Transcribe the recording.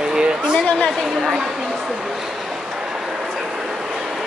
Tingnan lang natin yung mga things to do.